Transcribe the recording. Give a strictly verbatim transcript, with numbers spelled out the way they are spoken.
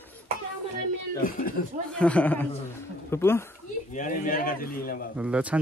फुपू। ल।